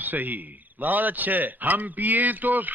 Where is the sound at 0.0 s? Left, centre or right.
Right.